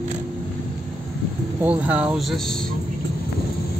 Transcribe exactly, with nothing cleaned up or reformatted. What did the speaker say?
Old houses.